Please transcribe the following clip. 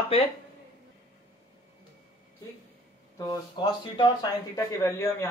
पे, ठीक, तो cos theta और sin theta की वैल्यू हम यहाँ।